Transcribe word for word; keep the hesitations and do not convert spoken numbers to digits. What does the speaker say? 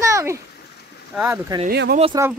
Nome. Ah, do Carneirinho? Eu vou mostrar pro